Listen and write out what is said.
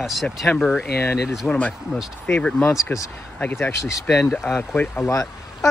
September, and it is one of my most favorite months because I get to actually spend quite a lot.